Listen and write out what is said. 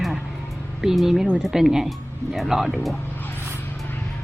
ค่ะ ปีนี้ไม่รู้จะเป็นไง เดี๋ยวรอดู